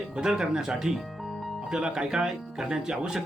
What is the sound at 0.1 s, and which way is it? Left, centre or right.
Speech, centre.